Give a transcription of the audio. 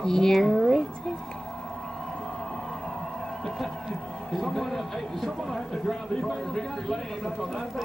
Year, I think. Someone will have to drive the car to victory lane because I think.